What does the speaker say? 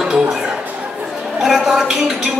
Go there. But I thought a king could do